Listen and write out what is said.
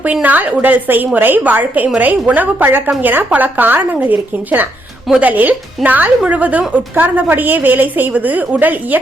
பின்னால் உடல் செய்முறை, வாழ்க்கை முறை, உணவு பழக்கம் என பல காரணங்கள் இருக்கின்றன. முதலில் நாள் முழுவதும் உட்கார்ந்தபடியே வேலை செய்வது உடல்.